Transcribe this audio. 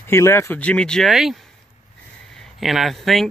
He left with Jimmy J, and I think